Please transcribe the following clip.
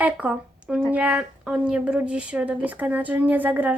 Eko. On nie brudzi środowiska, znaczy nie zagraża.